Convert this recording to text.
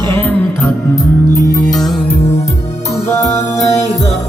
Em thật nhiều và ngày gặp.